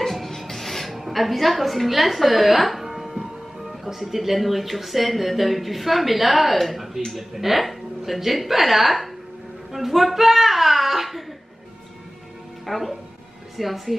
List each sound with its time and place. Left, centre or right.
0.0 s music: centre
3.6 s a child's voice: centre
12.6 s a woman's voice: centre